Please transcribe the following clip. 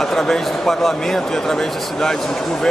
Através do parlamento e através das cidades onde governa.